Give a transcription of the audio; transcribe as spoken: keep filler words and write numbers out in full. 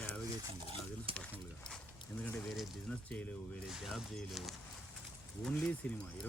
యావిగేషన్ లేదు, నాకు తెలుసు పర్సనల్గా. ఎందుకంటే వేరే బిజినెస్ చేయలేవు, వేరే జాబ్ చేయలేవు, ఓన్లీ సినిమా.